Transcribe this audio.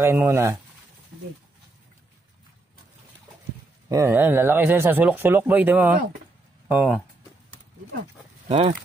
Kain muna. Ayan, ayan, lalaki siya sa sulok-sulok, boy, di mo. Oh. Ha?